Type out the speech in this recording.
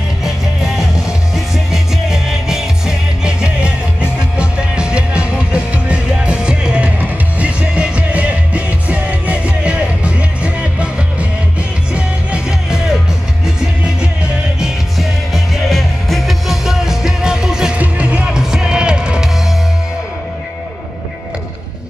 Nie dzieje, nic się nie dzieje, nic się nie dzieje. Niech tylko deszcz zbiera burzę, który wiatr sieje. Nic się nie dzieje, nic się nie dzieje. Jeszcze ponownie, nic się nie dzieje. Nic się nie dzieje, nic się nie dzieje. Niech tylko deszcz zbiera burzę, który wiatr sieje.